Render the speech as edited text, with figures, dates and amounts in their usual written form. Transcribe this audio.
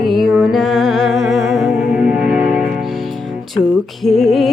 না। চোখে।